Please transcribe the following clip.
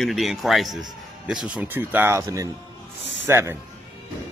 Community in Crisis. This was from 2007.